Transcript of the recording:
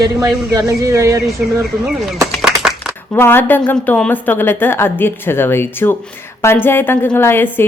ഔപചാരികമായി ഉദ്ഘാടനം ചെയ്തതായി അറിയിച്ചുകൊണ്ട് നിർത്തുന്നു. നമസ്കാരം. വാർഡ് അംഗം തോമസ് തൊകലത്ത് അധ്യക്ഷത വഹിച്ചു. പഞ്ചായത്ത് അംഗങ്ങളായ സി.